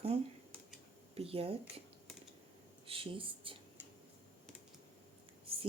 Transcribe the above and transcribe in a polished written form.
5, 6,